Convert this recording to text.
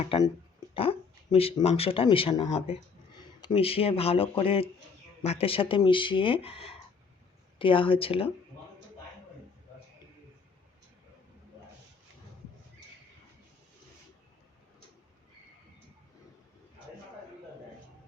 মাটনটা মাংসটা মেশানো হবে। মিশিয়ে ভালো করে ভাতের সাথে মিশিয়ে দেওয়া হয়েছিল।